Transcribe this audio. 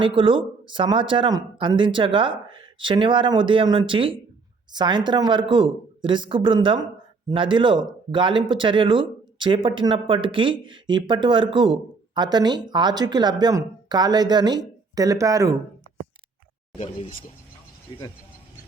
స్థానికులు సమాచారం అందించగా శనివారం ఉదయం నుంచి సాయంత్రం వరకు రిస్క్ బృందం నదిలో గాలింపు చర్యలు చేపట్టినప్పటికీ ఇప్పటి వరకు అతని ఆచూకీ లభ్యం కాలేదని తెలిపారు. తీసుకో.